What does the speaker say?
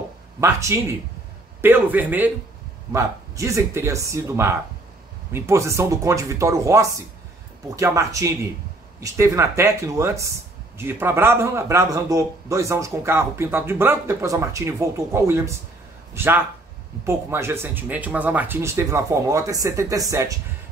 Martini pelo vermelho, dizem que teria sido uma imposição do Conde Vittorio Rossi, porque a Martini esteve na Tecno antes de ir para a Brabham. A Brabham andou 2 anos com o carro pintado de branco, depois a Martini voltou com a Williams, já um pouco mais recentemente, mas a Martini esteve na Fórmula 1 até 77.